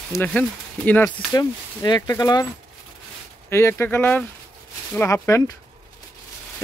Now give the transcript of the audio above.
দেখেন inner system, এই একটা কালার, এই একটা কালার, এগুলো হাফ প্যান্ট।